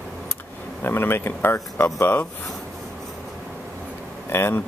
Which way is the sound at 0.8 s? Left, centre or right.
Left.